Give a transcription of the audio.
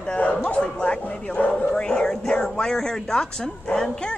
Mostly black, maybe a little gray-haired there, wire-haired dachshund, and Karen.